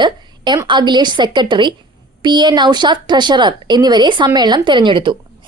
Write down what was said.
M Akhilesh secretary, PA Naushad treasurer എന്നിവരെ സമ്മേളനം തെരഞ്ഞെടുത്തു.